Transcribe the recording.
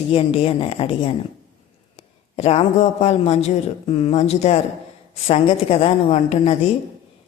ఇయ్యండి అని అడిగాను. రామ్గోపాల్ మంజుదార్ సంగతి కదా నువ్వు అంటున్నది?